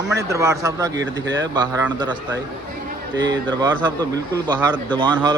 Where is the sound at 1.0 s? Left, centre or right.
Right.